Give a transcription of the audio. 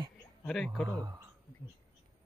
अरे करो.